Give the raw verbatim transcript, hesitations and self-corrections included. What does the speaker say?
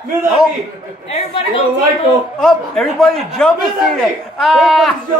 Oh. Everybody go team up. Up, everybody jump and see it. Ah.